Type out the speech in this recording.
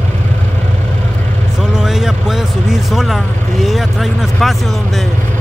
Solo ella puede subir sola y ella trae un espacio donde